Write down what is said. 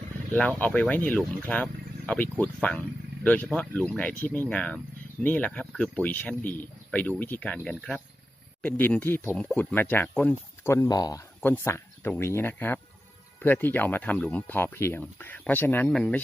เราเอาไปไว้ในหลุมครับ เอาไปขุดฝัง โดยเฉพาะหลุมไหนที่ไม่งาม นี่แหละครับคือปุ๋ยชั้นดี ไปดูวิธีการกันครับ เป็นดินที่ผมขุดมาจากก้นบ่อ ก้นสระตรงนี้นะครับ เพื่อที่จะเอามาทำหลุมพอเพียง เพราะฉะนั้นมันไม่